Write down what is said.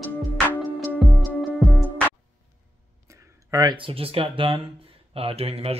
All right, so just got done doing the measurements.